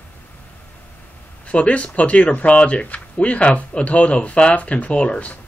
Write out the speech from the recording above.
For this particular project, we have a total of 5 controllers.